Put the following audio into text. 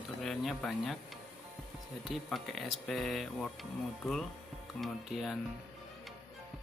Tutorialnya banyak. Jadi pakai SP Word Module, kemudian.